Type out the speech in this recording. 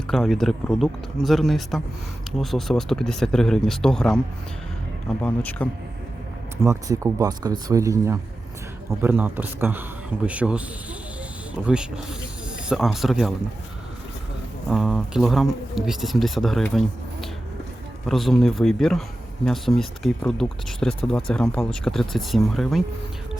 Ікра від Репродукт зерниста, лососова 153 гривні, 100 грам. А баночка. В акції ковбаска від Своє лінія губернаторська вищого сиров'ялина. Кілограм 270 гривень. Розумний вибір. М'ясомісткий продукт 420 грам, паличка 37 гривень.